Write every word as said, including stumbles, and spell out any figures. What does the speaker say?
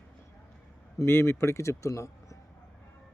మేము ఇప్పటికీ చెప్తున్నా.